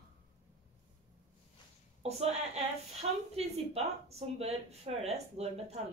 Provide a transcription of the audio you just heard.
Og så er fem prinsipper som bør følges når.